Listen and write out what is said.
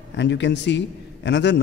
And you can see another